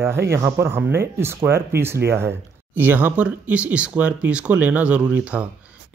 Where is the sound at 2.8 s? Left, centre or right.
Right.